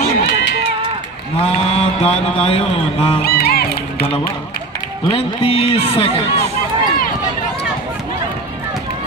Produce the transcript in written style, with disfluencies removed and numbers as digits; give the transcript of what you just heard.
Nadali tayo ng dalawa. 20 seconds.